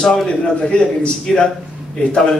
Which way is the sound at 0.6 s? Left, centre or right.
Left.